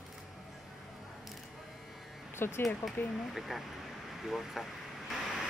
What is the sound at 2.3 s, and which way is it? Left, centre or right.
Speech, left.